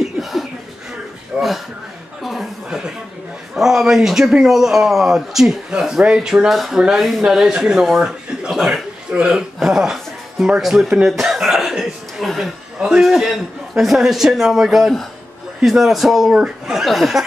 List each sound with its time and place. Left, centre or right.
0.0 s chuckle: centre
1.3 s speech: centre
2.2 s a sound: centre
3.5 s speech: centre
6.5 s a man's voice: centre
8.5 s a man's voice: centre
9.1 s music: centre
13.0 s a man's voice: centre